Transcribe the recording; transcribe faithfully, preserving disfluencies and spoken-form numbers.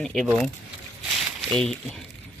এবং এই।